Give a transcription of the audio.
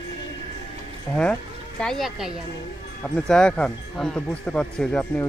হ্যাঁ, চাইয়া খাই আমি। আপনি চায়া খান? আমি তো বুঝতে পারছি যে আপনি।